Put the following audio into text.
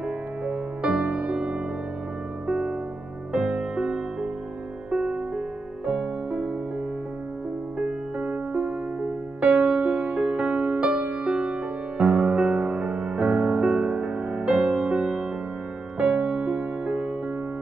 (no speech)